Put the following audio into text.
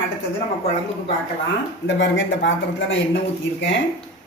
அடுத்தது நம்ம குழம்புக்கு பார்க்கலாம். இந்த பாருங்கள், இந்த பாத்திரத்தில் நான் எண்ணெய் ஊற்றியிருக்கேன்.